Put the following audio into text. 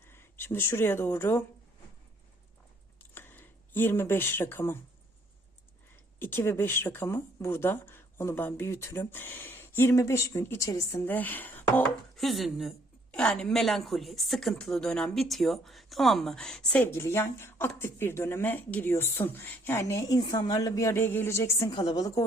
Şimdi şuraya doğru 25 rakamı. 2 ve 5 rakamı burada. Onu ben büyütürüm. 25 gün içerisinde o hüzünlü, yani melankoli, sıkıntılı dönem bitiyor. Tamam mı? Sevgili yay, aktif bir döneme giriyorsun. Yani insanlarla bir araya geleceksin, kalabalık.